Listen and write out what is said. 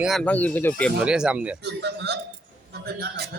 งานทางอื่นเขาเจ้าเต็มแล้วเด้ซ้ำเนี่ย